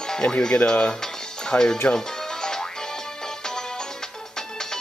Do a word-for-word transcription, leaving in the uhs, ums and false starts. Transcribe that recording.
and he would get a higher jump.